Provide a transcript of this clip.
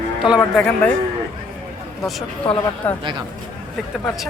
তলাবাট দেখেন ভাই, দর্শক তলাবাটটা দেখান। দেখতে পাচ্ছেন।